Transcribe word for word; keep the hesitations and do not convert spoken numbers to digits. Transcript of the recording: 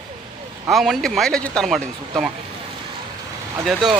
ஆ வண்டி மைலேஜே தர மாட்டேங்குது சுத்தமாக. அது ஏதோ.